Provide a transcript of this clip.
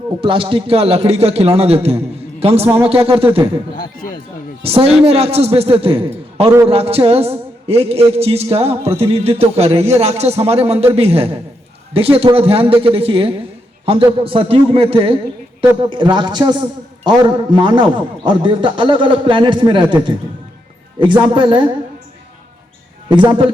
वो प्लास्टिक का, लकड़ी का खिलौना देते हैं। कंस मामा क्या करते थे? सही में राक्षस बेचते थे। और वो राक्षस एक एक चीज का प्रतिनिधित्व कर रहे हैं। ये राक्षस हमारे मंदिर भी है। देखिए, थोड़ा ध्यान दे के देखिए, हम जब सतयुग में थे तब राक्षस और मानव और देवता अलग अलग प्लैनेट्स में रहते थे। एग्जाम्पल है, एग्जाम्पल।